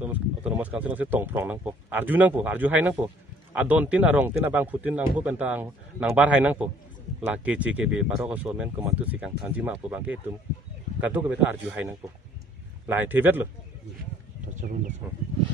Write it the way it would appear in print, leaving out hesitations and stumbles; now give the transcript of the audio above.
Autonomous Council alongsi tongphrong nangpo. Arju nangpo, arju hai nangpo. Adon tin arong tin abangphutin nangpo penta nangbar hai nangpo. La keche kebe parok aso amen komantu si kangthanji ma pu abangke itum kadokave ta arju hai nangpo. Lahai thevetlo.